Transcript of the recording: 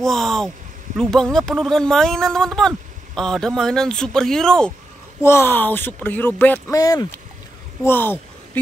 Wow, lubangnya penuh dengan mainan teman-teman. Ada mainan superhero. Wow, superhero Batman. Wow.